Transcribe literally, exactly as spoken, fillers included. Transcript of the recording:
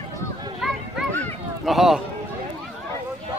Oh.